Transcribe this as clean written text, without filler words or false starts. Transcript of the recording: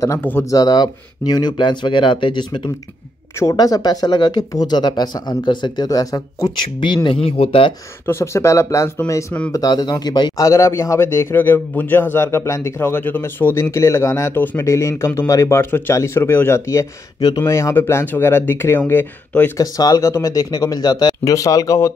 ना बहुत ज़्यादा new new plans वगैरह आते हैं जिसमें तुम छोटा सा पैसा लगा के बहुत ज़्यादा पैसा अर्न कर सकते हो, तो ऐसा कुछ भी नहीं होता है। तो सबसे पहला प्लान तुम्हें इसमें मैं बता देता हूँ कि भाई अगर आप यहाँ पे देख रहे हो कि 52,000 का प्लान दिख रहा होगा जो तुम्हें 100 दिन के लिए लगाना है, तो उसमें डेली इनकम तुम्हारी 840 रुपये हो जाती है। जो तुम्हें यहाँ पे प्लान्स वगैरह दिख रहे होंगे तो इसका साल का तुम्हें देखने को मिल जाता है, जो साल का होता।